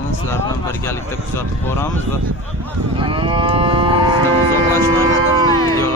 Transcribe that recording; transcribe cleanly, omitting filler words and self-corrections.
Sizlar bilan birgalikda kuzatib boramiz va bizdan uzoqlashmang.